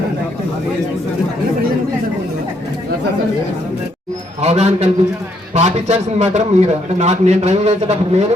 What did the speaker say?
అవగాహన కల్పించి పాటించాల్సింది మాత్రం మీరు. అంటే నాకు నేను డ్రైవింగ్ చేసేటప్పుడు నేను.